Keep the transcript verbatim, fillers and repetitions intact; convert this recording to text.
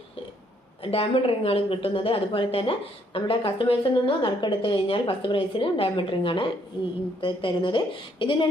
Diamond ring ആണ് കിട്ടുന്നത്. അതുപോലെ തന്നെ നമ്മുടെ കസ്റ്റമേഴ്സിൽ നിന്ന് നറുക്കെടുത്ത് കഴിഞ്ഞാൽ ഫസ്റ്റ് പ്രൈസിന് ഡയമണ്ട് റിംഗ് ആണ് തരുന്നത്. ഇതിനുള്ള.